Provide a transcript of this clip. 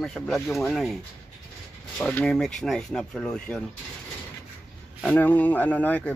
Sa vlog yung ano eh. Pag may mix na snap solution. Ano yung ano no, Kuya?